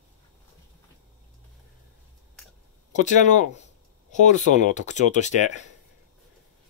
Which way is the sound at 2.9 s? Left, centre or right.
Centre.